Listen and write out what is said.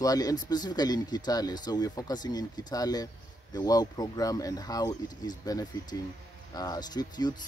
And specifically in Kitale. So we're focusing in Kitale, the WOW program and how it is benefiting street youths.